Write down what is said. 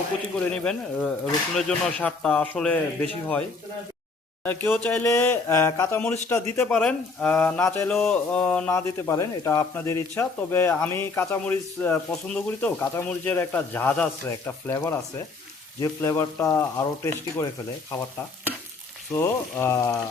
কুচি করে নেবেন, রসুনের জন্য স্বাদটা আসলে বেশি হয়। কেউ চাইলে কাঁচামরিচটা দিতে পারেন, না চাইলেও না দিতে পারেন, এটা আপনাদের ইচ্ছা। তবে আমি কাঁচামরিচ পছন্দ করি, তো কাঁচামরিচের একটা ঝাঁঝ আছে, একটা ফ্লেভার আছে, যে ফ্লেভারটা আরও টেস্টি করে ফেলে খাবারটা। সো।